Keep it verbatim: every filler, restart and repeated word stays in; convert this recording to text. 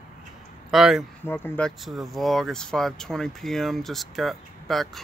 All right, welcome back to the vlog. It's five twenty p m Just got back